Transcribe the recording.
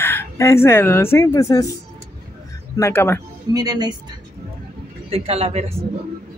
Es el, sí, pues es una cabra. Miren esta, de calaveras.